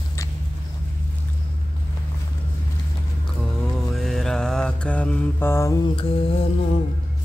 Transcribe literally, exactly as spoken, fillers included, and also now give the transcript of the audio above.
Kowe ra gampang kena.